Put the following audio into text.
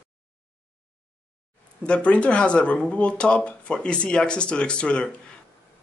The printer has a removable top for easy access to the extruder.